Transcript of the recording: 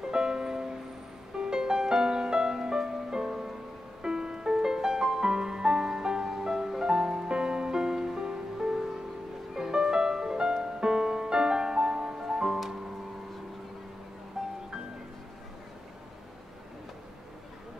(no speech)